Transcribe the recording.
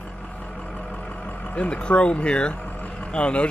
In the chrome here. I don't know,